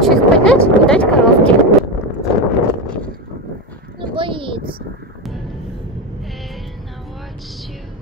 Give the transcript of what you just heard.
Их поднять и дать коровке. Ну, боится.